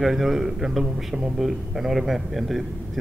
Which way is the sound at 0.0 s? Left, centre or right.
Centre.